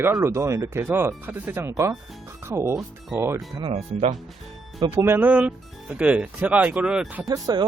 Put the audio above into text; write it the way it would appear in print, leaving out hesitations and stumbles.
메갈로돈 이렇게 해서 카드 3장과 카카오 스티커 이렇게 하나 나왔습니다. 보면은 이렇게 제가 이거를 다 뗐어요.